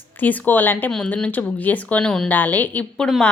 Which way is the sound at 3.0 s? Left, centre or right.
Centre.